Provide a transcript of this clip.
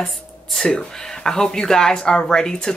Too. I hope you guys are ready to